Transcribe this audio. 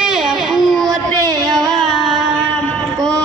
कुव्वते अवाम को।